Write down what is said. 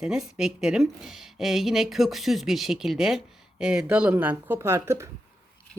Beklerim. Yine köksüz bir şekilde dalından kopartıp.